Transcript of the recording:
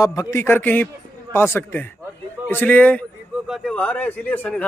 आप भक्ति करके ही पा सकते हैं। इसलिए दीपों का त्यौहार है, इसीलिए।